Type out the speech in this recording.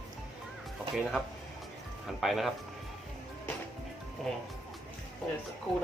โอเคนะครับ หันไปนะครับ เดี๋ยวสักครู่